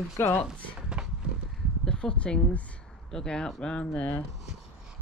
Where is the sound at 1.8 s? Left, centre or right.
Left.